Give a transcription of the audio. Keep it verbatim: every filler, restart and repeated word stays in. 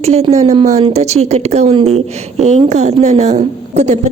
లేదు నానమ్మ, అంతా చీకటిగా ఉంది. ఏం కాదు నాన్న, ఒక దెబ్బ.